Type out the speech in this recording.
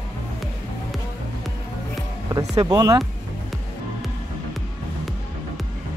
Parece ser bom, né?